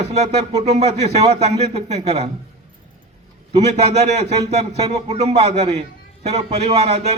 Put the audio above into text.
असलं तर कुटुंबाची सेवा चांगली रीतीने करा. तुम्हीच आजारी असेल तर सर्व कुटुंब आजारी, सर्व परिवार आजारी.